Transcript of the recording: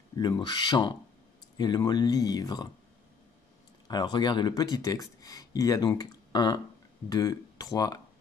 Le mot champ et le mot livre. Alors regardez le petit texte. Il y a donc 1, 2, 3.